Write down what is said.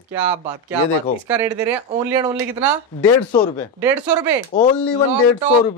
क्या बात, क्या बात। ये देखो। इसका रेट दे रहे हैं only and only कितना? 150 रुपए। 150 रुपए। ओनली वन 150 रुपए।